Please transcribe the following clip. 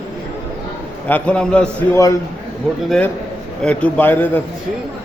এখন আমরা C world হোটেলের একটু বাইরে যাচ্ছি।